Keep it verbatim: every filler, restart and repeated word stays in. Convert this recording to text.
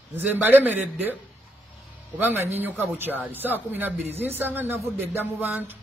Nze mbalemeredde kubanga nyinyuka bukyali. Saa kumi nabbiri zinsanga navudde dda mu bantu.